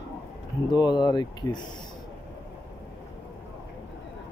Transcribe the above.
2021।